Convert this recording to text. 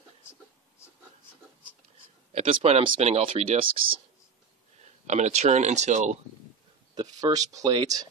At this point, I'm spinning all three discs. I'm going to turn until the first plate